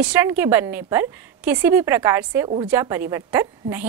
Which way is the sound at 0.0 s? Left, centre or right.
Centre.